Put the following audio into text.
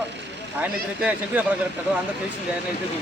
ఆయన ఇద్దరైతే చెగ్గురే పలకరిస్తాడు, అందరూ తెలిసిందే. ఆయన.